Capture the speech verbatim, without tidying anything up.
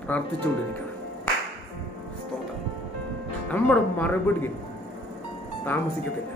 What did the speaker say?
പ്രാർത്ഥിച്ചുകൊണ്ടിരിക്കണം. സ്തോത്രം. നമ്മുടെ മറുപടി താമസിക്കത്തില്ല.